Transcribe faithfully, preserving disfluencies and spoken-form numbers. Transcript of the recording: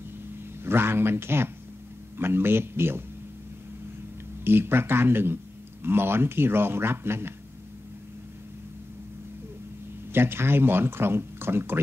รางมันแคบ มันเมตรเดียว อีกประการหนึ่งหมอนที่รองรับนั้น จะใช้หมอนคอนกรีต